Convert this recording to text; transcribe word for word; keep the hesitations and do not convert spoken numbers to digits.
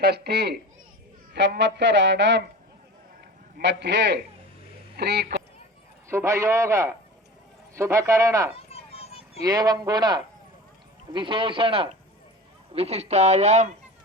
షష్ఠి సంవత్సరాణం మధ్యే శ్రీ శుభయోగ శుభకరణ ఏవం గుణ విశేషణ విశిష్టాయాం.